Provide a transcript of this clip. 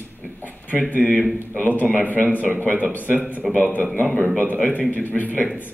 A lot of my friends are quite upset about that number, but I think it reflects.